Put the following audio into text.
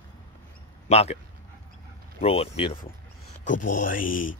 Mark it. Reward. Beautiful. Good boy.